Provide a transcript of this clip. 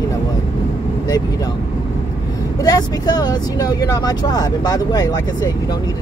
You know what? Maybe you don't. But that's because, you know, you're not my tribe. And by the way, like I said, you don't need to